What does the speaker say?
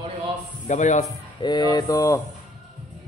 頑張ります。